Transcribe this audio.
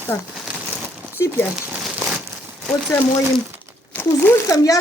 Так, всі п'ять. Оце моїм козулькам я.